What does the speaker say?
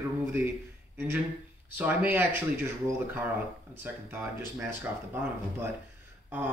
Remove the engine. So I may actually just roll the car out on second thought and just mask off the Bonneville. But